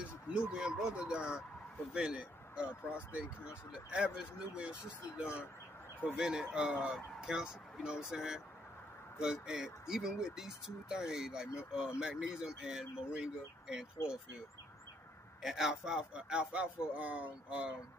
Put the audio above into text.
Nubian brother done prevented prostate cancer. The average Nubian sister done prevented cancer. You know what I'm saying? Because and even with these two things, like magnesium and moringa and chlorophyll and alfalfa.